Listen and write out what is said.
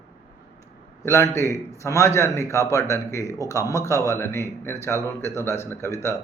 ఇలాంటి సమాజాన్ని కాపాడడానికి ఒక అమ్మ కావాలని నేను చాలా రోజుల క్రితం రాసిన కవిత.